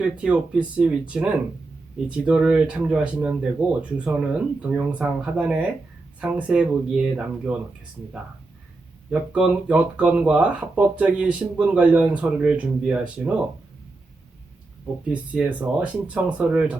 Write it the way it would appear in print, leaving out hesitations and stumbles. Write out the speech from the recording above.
Security Office 위치는 이 지도를 참조하시면 되고 주소는 동영상 하단에 상세 보기에 남겨 놓겠습니다. 여권과 합법적인 신분 관련 서류를 준비하신 후 오피스에서 신청서를